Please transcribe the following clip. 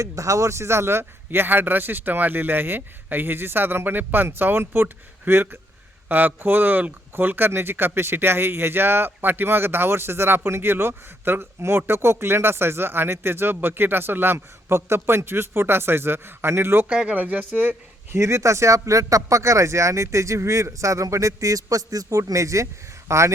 एक 10 वर्ष झालं या हायड्रा सिस्टम आलेली आहे. ह्याची साधारणपणे 55 फूट विहीर खोल खोल करण्याची कॅपॅसिटी आहे. ह्याच्या पाठीमागं 10 वर्ष जर आपण गेलो तर मोठं कोकलेंड असायचं आणि त्याचं बकेट असं लांब फक्त 25 फूट असायचं आणि लोक काय करायचे, असे हिरीत असे आपले टप्पा करायचे आणि त्याची विहीर साधारणपणे 30-35 फूट न्यायचे आणि.